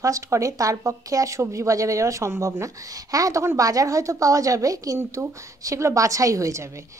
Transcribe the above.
করে তার পক্ষে আর সবজি বাজারে যাওয়া সম্ভব না। হ্যাঁ, তখন বাজার হয়তো পাওয়া যাবে, কিন্তু সেগুলো বাছাই হয়ে যাবে।